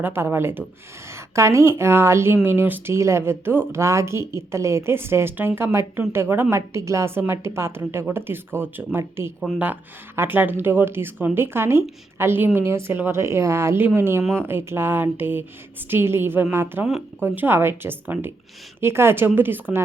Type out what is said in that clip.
పర్వాలేదు. కానీ aluminium, steel అవ్వద్దు. రాగి, ఇత్తలి అయితే శ్రేష్టం. ఇంకా మట్టి ఉంటే కూడా మట్టి గ్లాసు, మట్టి పాత్ర ఉంటే కూడా తీసుకోవచ్చు. మట్టి కుండ అట్లాంటి ఉంటే కూడా తీసుకోండి. కానీ aluminium, silver, aluminium ఇట్లాంటి స్టీల్ ఇవి మాత్రం కొంచెం అవాయిడ్ చేసుకోండి. ఇక చెంబు తీసుకున్నాను.